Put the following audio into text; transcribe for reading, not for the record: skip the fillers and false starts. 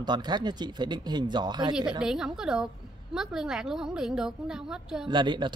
Toàn khác nha, chị phải định hình rõ hai cái đó. Bởi vì điện không có được, mất liên lạc luôn, không điện được, cũng đâu hết trơn. Là điện là.